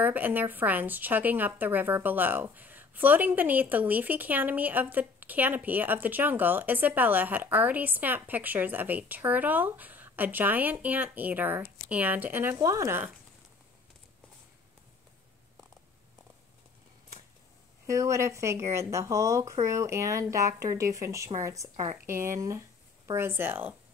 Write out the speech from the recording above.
And their friends chugging up the river below. Floating beneath the leafy canopy of the jungle, Isabella had already snapped pictures of a turtle, a giant anteater, and an iguana. Who would have figured the whole crew and Dr. Doofenshmirtz are in Brazil?